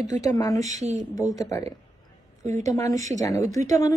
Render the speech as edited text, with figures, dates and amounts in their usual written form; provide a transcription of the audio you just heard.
দুইটা মানুষই বলতে পারে, ওই দুইটা মানুষই জানে, ওই দুইটা মানুষ।